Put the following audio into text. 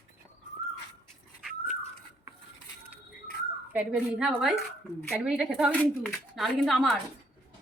Cadbury, হ্যাঁ বাবাই, ক্যাডবেরিটা খেতে হবে কিন্তু, নাহলে কিন্তু আমার।